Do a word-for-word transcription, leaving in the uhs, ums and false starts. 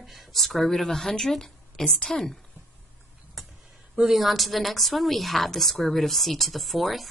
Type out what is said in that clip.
Square root of a hundred is ten. Moving on to the next one, we have the square root of c to the fourth.